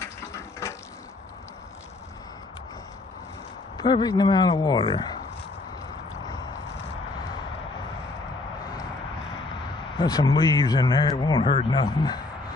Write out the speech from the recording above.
Perfect amount of water. Got some leaves in there, it won't hurt nothing.